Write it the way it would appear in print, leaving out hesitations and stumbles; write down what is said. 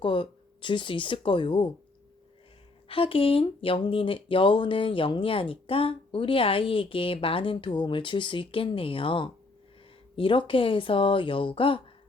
줄 수 있을 거요. 하긴 여우는 영리하니까 우리 아이에게 많은 도움을 줄 수 있겠네요. 이렇게 해서 여우가